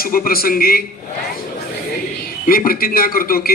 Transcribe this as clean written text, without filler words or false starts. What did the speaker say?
शुभप्रसंगी मी प्रतिज्ञा करतो की.